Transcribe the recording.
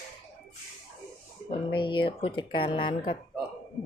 คนไม่เยอะผู้จัดการร้านก็